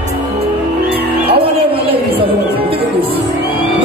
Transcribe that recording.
I want all my ladies on the way. Look at this.